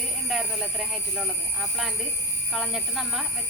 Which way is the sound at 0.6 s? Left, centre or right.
Centre.